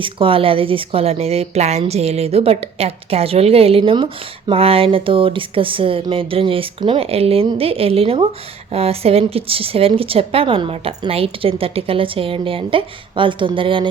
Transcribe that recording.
తీసుకోవాలి, అది తీసుకోవాలి అనేది ప్లాన్ చేయలేదు. బట్ క్యాజువల్గా వెళ్ళినాము, మా ఆయనతో డిస్కస్ మేమిద్దరం చేసుకున్నాము, వెళ్ళినాము. 7కి చెప్పామన్నమాట, నైట్ 10:30 కల్లా చేయండి అంటే వాళ్ళు తొందరగానే.